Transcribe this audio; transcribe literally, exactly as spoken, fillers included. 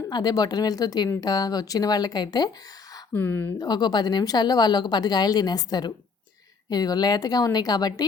అదే బొటనవేలుతో తింటా వచ్చిన వాళ్ళకైతే ఒక పది నిమిషాల్లో వాళ్ళు ఒక పది కాయలు తినేస్తారు. ఇదిగో లేతగా ఉన్నాయి కాబట్టి.